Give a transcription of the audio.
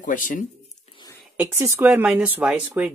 Question: x square minus y square.